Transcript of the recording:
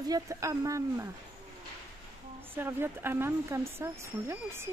Serviette hammam. Serviettes hammam comme ça, sont bien aussi.